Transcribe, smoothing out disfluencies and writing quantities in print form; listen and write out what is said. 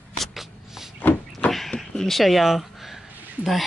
Let me show y'all the